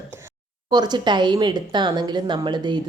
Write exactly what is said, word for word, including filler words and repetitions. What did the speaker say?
കുറച്ച് ടൈം എടുത്താണെങ്കിലും നമ്മളിത് ഇത്.